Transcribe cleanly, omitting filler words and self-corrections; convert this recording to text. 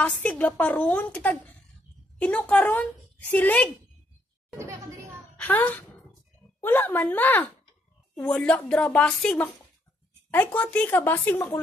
Basig laparon kitag ino karon silig. Ha? Wala man ma. Wala dra basig ay ko ati ka basig.